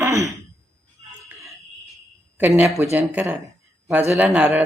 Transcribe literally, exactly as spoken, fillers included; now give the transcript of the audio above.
कन्यापूजन करावे. बाजूला नारळ.